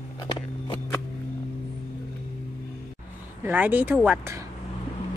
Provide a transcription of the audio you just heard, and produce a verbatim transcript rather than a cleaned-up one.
Lại đi thu hoạch.